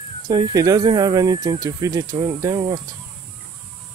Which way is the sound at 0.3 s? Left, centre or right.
Centre.